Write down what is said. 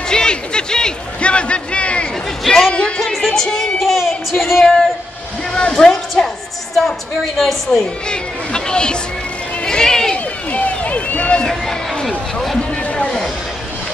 G! It's a G! Give us a G! It's a G! And here comes the chain gang to their brake test. Stopped very nicely. E! Come east! E! Give us an E!